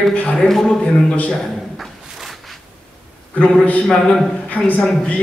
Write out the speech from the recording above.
바램으로 되는 것이 아닙니다. 그러므로 희망은 항상.